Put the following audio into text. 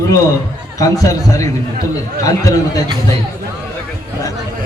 ಇವರು ಕಾನ್ಸರ್ ಸಾರಿ, ನಿಮ್ಮ ಕಾಂತರ ಗೊತ್ತಾಯ್ತು ಗೊತ್ತಾಯ್ತು.